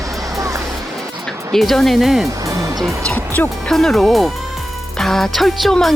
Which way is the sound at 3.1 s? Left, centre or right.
Left.